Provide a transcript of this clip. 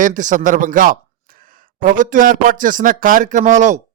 జయంతి సందర్భంగా ప్రభుత్వం ఏర్పాటు చేసిన కార్యక్రమంలో.